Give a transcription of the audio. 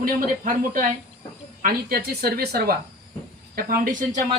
पुण्यामध्ये फार मोठं आहे आणि त्याचे सर्वे सर्वा या फाउंडेशनच्या.